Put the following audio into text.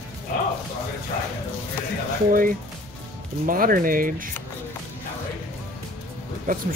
Toy, the modern age. Got some